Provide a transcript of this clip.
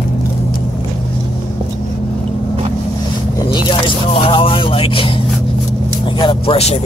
And you guys know how I like. I gotta brush every.